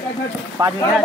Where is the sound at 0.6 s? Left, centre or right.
Centre.